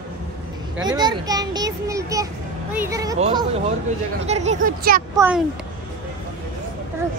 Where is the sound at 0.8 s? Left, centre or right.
Centre.